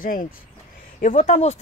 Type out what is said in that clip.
Gente, eu vou estar mostrando.